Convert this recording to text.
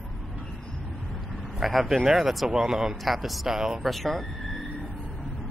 I have been there. That's a well-known tapas style restaurant.